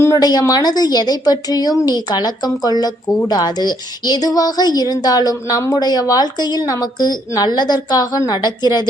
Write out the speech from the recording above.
உன்னுடைய மனது எதை பற்றியும் நீ கலக்கம் கொள்ளக்கூடாது. எதுவாக இருந்தாலும் நம்முடைய வாழ்க்கையில் நமக்கு நல்லதற்காக நடக்கிறது.